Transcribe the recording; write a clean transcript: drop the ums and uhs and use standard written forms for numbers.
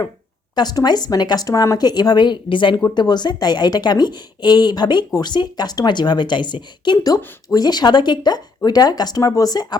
Customise, মানে customer আমাকে এভাবেই ডিজাইন করতে বলছে, তাই এটাকে আমি এইভাবেই করছি কাস্টমার যেভাবে চাইছে। কিন্তু ওই যে সাদা কেকটা, ওইটা কাস্টমার বলছে।